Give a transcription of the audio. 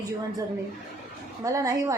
जीवन जगणे मला नाही वाटत.